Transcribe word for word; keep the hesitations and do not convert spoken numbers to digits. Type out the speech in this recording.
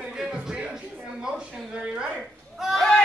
A game of changing emotions. Are you ready?